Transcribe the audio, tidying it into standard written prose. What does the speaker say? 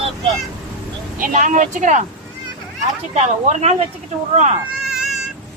நாங்கள் வச்சுக்கிறோம். அர்ச்சிதாவை ஒரு நாள் வச்சுக்கிட்டு விட்றோம்.